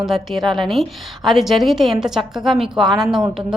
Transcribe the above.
ఉందో తీరాలని. అది జరిగితే ఎంత చక్కగా మీకు ఆనందం ఉంటుందో.